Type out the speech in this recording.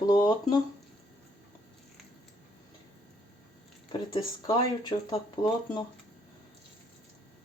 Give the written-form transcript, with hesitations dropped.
Плотно, притискаючи отак плотно.